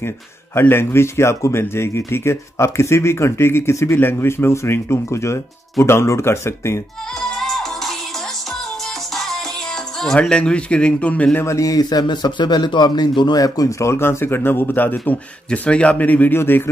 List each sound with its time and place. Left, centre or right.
0.6 s speech: left
7.2 s music: centre
9.1 s music: centre
9.9 s a man's voice: centre
11.4 s a man's voice: left